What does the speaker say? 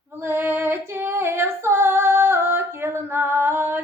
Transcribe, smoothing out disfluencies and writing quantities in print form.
Влетів сокіл на.